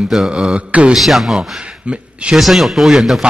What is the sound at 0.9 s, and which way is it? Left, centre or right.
Speech, centre.